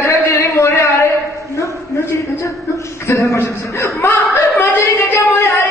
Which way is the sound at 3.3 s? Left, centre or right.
Left.